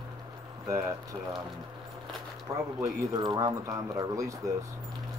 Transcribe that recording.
that probably either around the time that I release this